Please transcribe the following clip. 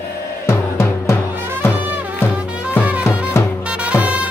(no speech)